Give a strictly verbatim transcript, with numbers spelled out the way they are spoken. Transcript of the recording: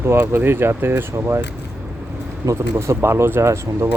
দোয়া করি যাতে সবাই নতুন বছর ভালো যায়, সুন্দর।